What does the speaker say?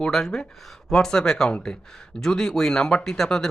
Code আসবে WhatsApp অ্যাকাউন্টে। যদি ওই নাম্বারটিতে আপনাদের